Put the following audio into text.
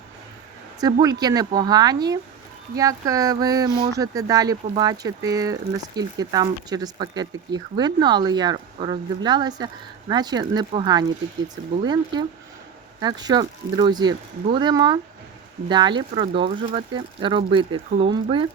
Цибульки непогані, як ви можете далі побачити, наскільки там через пакетик їх видно, але я роздивлялася, наче непогані такі цибулинки. Так що, друзі, будемо далі продовжувати робити клумби.